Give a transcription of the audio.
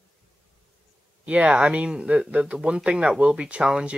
Yeah, I mean, the one thing that will be challenging